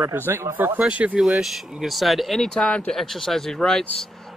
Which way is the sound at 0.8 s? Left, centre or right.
Right.